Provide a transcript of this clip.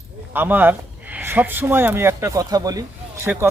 আমার সবসময় আমি একটা কথা বলি, সে কথা।